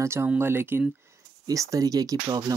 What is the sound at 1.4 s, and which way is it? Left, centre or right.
Speech, right.